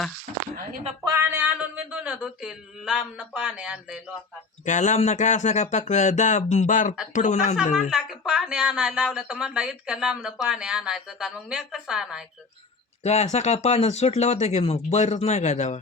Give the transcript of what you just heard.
आणि इथं पाणी आणून मी धुणं धुते, लांबनं पाणी आणलंय लोकांना. काय लांब ना काय असं काय पाक 10 12 आता तू कसा पडवून आणलं? म्हणला की पाणी आणायला लावलं, तर म्हणला इतक्या लांबनं पाणी आणायचं का? मग मी कसं आणायचं? काय सकाळ पाण्यात सुटलं होतं की मग बरंच नाही काय दावा.